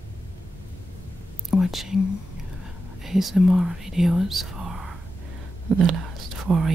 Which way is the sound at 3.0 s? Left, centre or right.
Centre.